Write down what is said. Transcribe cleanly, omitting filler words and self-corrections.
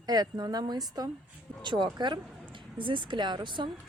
Етнонамисто, чокер зі склярусом.